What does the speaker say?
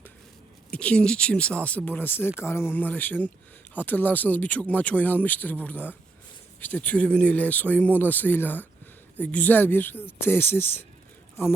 İkinci çim sahası burası Kahramanmaraş'ın. Hatırlarsınız birçok maç oynanmıştır burada. İşte tribünüyle, soyunma odasıyla güzel bir tesis. Ama